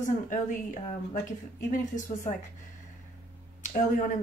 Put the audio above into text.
Was an early, like if even if this was like early on in